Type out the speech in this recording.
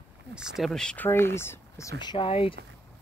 Established trees for some shade.